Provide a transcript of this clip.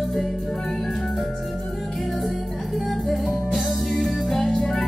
ずっと抜け出せなくなって感じる。